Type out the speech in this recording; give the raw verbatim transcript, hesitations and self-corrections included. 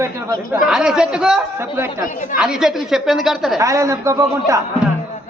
అని చెట్టుకు చెప్పు కట్టినట్టు. అని చెట్టుకు చెప్పేందుకు కడతారే? కాయలు నొప్పుకోపోకుండా.